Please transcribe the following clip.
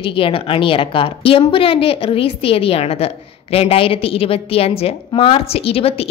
അണിയറക്കാർ. എമ്പുരാന്റെ release തീയതിയാണത്. 2025 March 27.